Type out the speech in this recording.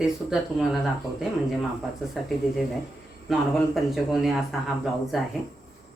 ते सुद्धा तुम्हाला दाखवते, म्हणजे मापाच्यासाठी दिलेलं आहे. नॉर्मल पंचकोनी असा हा ब्लाऊज आहे.